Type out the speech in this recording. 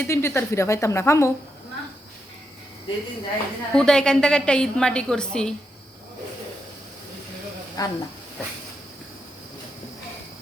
দিনটি তার ফিরে পাইতাম না, পামু? হুদাই কান্দা কাটটা ঈদ মাটি করছি আর না।